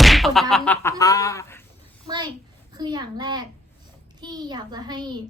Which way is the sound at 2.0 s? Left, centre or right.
Centre.